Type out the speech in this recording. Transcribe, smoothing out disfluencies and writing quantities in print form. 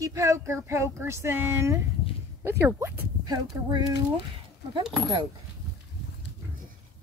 Poker Pokerson. With your what? Pokeroo. My pokey poke.